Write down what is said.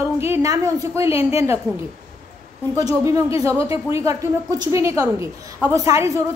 करूँगी, ना मैं उनसे कोई लेन देन रखूँगी। उनको जो भी मैं उनकी ज़रूरतें पूरी करती हूँ, मैं कुछ भी नहीं करूँगी। अब वो सारी ज़रूरत।